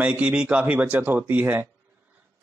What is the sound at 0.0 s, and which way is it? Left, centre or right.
A man's voice, centre.